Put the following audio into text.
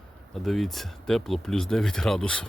А дивіться, тепло, плюс 9 градусів.